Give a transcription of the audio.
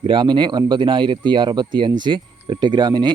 ഗ്രാമിന് 9,065, 8 ഗ്രാമിന്.